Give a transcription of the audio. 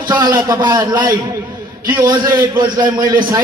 होला तपाईहरुलाई कि अजय एडवर्ड्सलाई मैले।